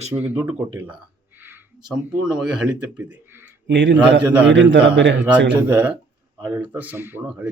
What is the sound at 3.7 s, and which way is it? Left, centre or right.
Speech, right.